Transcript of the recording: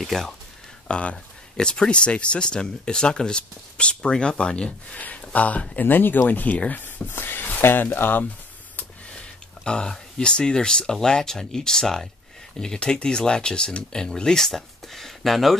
You go. It's a pretty safe system. It's not going to just spring up on you. And then you go in here, and you see there's a latch on each side, and you can take these latches and release them. Now notice.